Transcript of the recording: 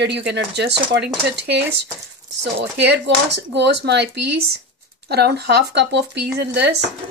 You can adjust according to your taste. So here goes my peas, around half cup of peas in this.